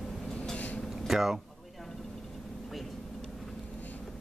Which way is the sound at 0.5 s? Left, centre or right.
Left.